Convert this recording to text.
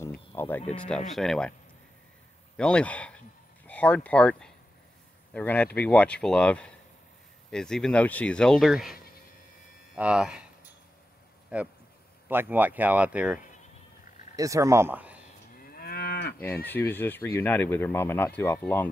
And all that good stuff. So anyway, the only hard part that we're going to have to be watchful of is, even though she's older, that black and white cow out there is her mama. And she was just reunited with her mama not too awful long.